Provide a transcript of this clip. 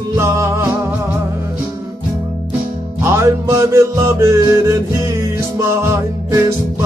Life. I'm my beloved and he is mine. His